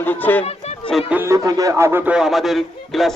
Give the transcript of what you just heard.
দিচ্ছে সেই দিল্লি থেকে আগত আমাদের ক্লাস।